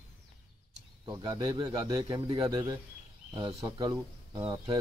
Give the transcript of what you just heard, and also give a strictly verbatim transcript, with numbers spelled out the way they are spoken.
ତ ଗାଧେଇବେ, ଗାଧେଇ କେମିତି ଗାଧେଇବେ? ସକାଳୁ ଫ୍ରେଶ୍।